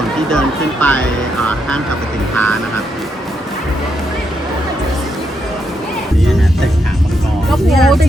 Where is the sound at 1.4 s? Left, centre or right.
Centre.